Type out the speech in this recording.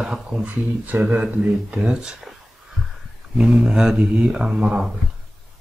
التحكم في ثلاث ليدات من هذه المرابط.